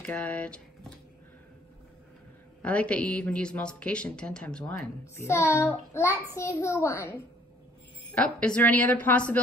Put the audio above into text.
Good. I like that you even use multiplication, 10 times 1. Beautiful. So let's see who won. Oh, is there any other possibility?